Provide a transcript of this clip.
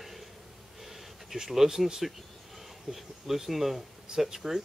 Just loosen the set screw.